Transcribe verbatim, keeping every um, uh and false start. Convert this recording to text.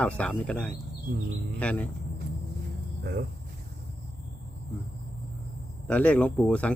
สามนี่ก็ได้ อืม แค่นี้ เออ แต่เลขหลวงปู่สัง